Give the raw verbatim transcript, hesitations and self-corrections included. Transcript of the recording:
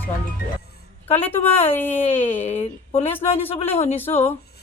ছোৱালীটো। কালি তোমাৰ এই পুলিচ লৈ আনিছোঁ বুলি শুনিছোঁ।